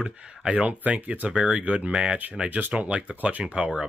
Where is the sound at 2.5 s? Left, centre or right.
Right.